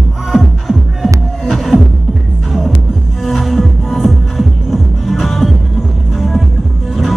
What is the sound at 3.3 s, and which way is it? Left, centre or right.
Music, centre.